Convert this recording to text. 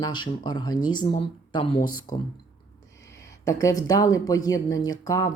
Нашим організмом та мозком. Таке вдале поєднання кави.